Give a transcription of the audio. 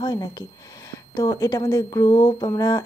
হয় নাকি? তো এটা আমাদের গ্রুপ, আমরা।